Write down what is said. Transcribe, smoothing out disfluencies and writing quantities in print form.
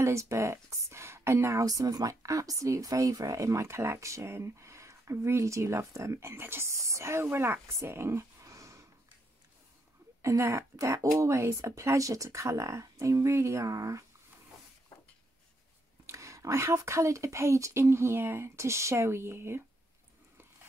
Books are now some of my absolute favourite in my collection. I really do love them, and they're just so relaxing. And they're always a pleasure to colour. They really are. I have coloured a page in here to show you.